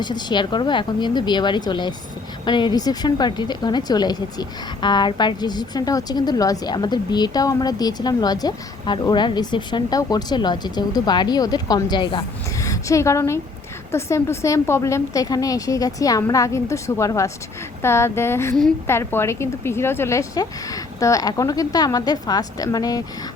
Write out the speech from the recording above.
সাথে শেয়ার করবো। এখন কিন্তু বিয়েবাড়ি চলে এসেছি, মানে রিসেপশন পার্টির ওখানে চলে এসেছি। আর পার্টি রিসেপশনটা হচ্ছে কিন্তু লজে। আমাদের বিয়েটাও আমরা দিয়েছিলাম লজে, আর ওরা রিসেপশনটাও করছে লজে, যেহেতু বাড়ি ওদের কম জায়গা সেই কারণেই। তো same to same problem. তো এখানে এসে গেছি আমরা কিন্তু সুপার ফাস্ট। তারপরে কিন্তু পিসিরাও চলে এসছে। তো এখনও কিন্তু আমাদের ফার্স্ট মানে।